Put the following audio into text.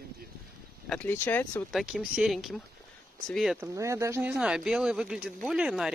Отличается вот таким сереньким цветом. Но я даже не знаю, белый выглядит более нарядно.